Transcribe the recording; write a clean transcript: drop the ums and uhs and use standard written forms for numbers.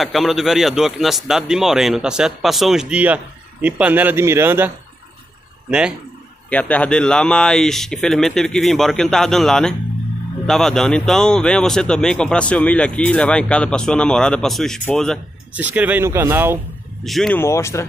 Câmara do Vereador aqui na cidade de Moreno, tá certo? Passou uns dias em Panela de Miranda, né? Que é a terra dele lá, mas infelizmente teve que vir embora, porque não tava dando lá, né? Não tava dando. Então venha você também comprar seu milho aqui, levar em casa para sua namorada, para sua esposa. Se inscreva aí no canal Júnior Mostra.